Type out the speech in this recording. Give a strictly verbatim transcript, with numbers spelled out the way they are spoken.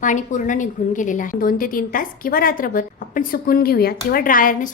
पाणी पूर्ण निघून गेलेलं आहे. दोन ते तीन तास किंवा रात्रभर आपण सुकून घेऊया किंवा ड्रायरने.